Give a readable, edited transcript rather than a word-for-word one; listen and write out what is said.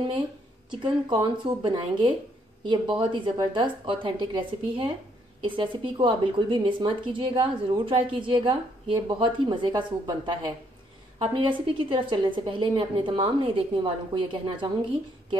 में chicken corn soup बनाएंगे। ये बहुत ही ज़बरदस्त ऑथेंटिक रेसिपी है। इस रेसिपी को आप बिल्कुल भी मिस मत कीजिएगा, ज़रूर ट्राई कीजिएगा। ये बहुत ही मज़े का सूप बनता है। अपनी रेसिपी की तरफ चलने से पहले मैं अपने तमाम नए देखने वालों को ये कहना चाहूँगी कि।